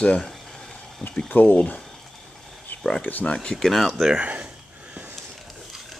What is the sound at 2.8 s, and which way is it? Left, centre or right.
Speech, centre.